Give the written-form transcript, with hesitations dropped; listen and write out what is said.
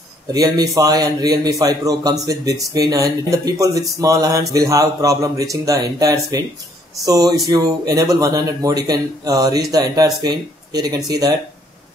Realme 5 and Realme 5 Pro comes with big screen, and the people with small hands will have problem reaching the entire screen. So if you enable one-handed mode, you can reach the entire screen. Here you can see that.